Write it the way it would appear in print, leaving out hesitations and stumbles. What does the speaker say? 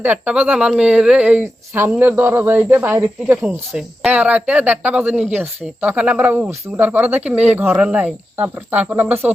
1:30 বাজে আমার মেয়ের এই সামনের দরজা দিয়ে বাইরের থেকে খুলছে। হ্যাঁ, রাতে 1:30 বাজে নিয়ে গেছে। তখন আমরা উঠছি, উঠার পরে দেখি মেয়ে ঘরে নাই। তারপর আমরা।